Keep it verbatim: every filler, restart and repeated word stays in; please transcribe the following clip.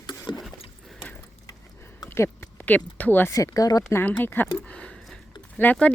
เก็บเก็บถั่วเสร็จก็รดน้ำให้เขา แล้วก็